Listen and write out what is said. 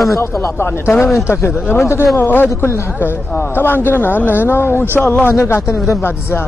وطلعتها على النت. تمام، انت كده يبقى انت كده، هذه كل الحكاية. طبعا جينا نقلنا هنا، وان شاء الله هنرجع تاني الميدان بعد ساعة.